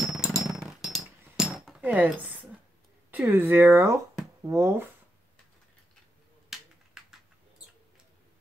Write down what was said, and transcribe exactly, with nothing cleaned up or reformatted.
It's two zero Wolf.